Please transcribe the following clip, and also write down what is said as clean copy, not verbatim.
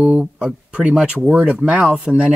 Pretty much word of mouth, and then